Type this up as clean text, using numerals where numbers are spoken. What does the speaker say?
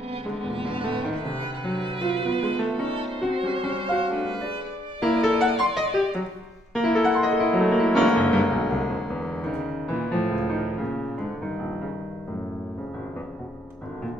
(no speech)